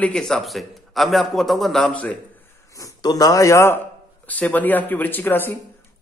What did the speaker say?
के हिसाब से। अब मैं आपको बताऊंगा नाम से। तो ना या से बनी आपकी वृश्चिक राशि।